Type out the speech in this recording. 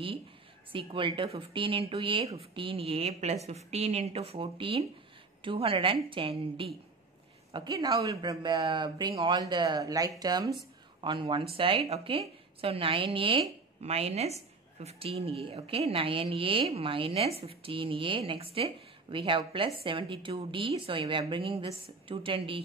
Is equal to 15 into A, 15A plus 15 into 14, 210D. Okay, now we'll bring all the like terms on one side. Okay, so 9A minus 15A. Okay, 9A minus 15A. Next we have plus 72D. So we are bringing this 210D.